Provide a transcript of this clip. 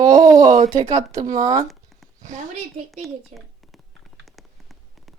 Oo, tek attım lan. Ben burayı tekte geçerim.